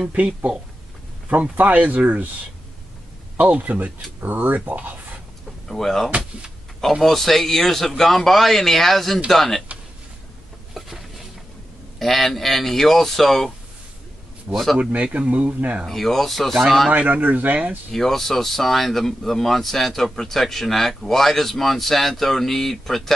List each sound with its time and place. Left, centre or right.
0.1 s speech: right
3.3 s speech: right
4.2 s speech: right
5.7 s speech: centre
12.0 s speech: centre
14.5 s speech: right
15.9 s speech: centre
16.9 s speech: right
17.9 s speech: centre